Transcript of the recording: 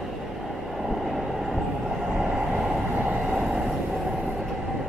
(no speech)